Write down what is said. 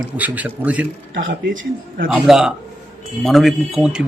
প্রশংসা করেছেন। টাকা পেয়েছেন? আমরা মানবিক মুখ্যমন্ত্রী।